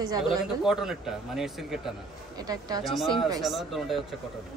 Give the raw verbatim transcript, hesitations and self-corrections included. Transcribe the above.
এগুলো কিন্তু কটনেরটা, মানে সিল্কেরটা না। এটা একটা আছে সেম প্রাইস। সালোয়ার দুটোটাই হচ্ছে কটন।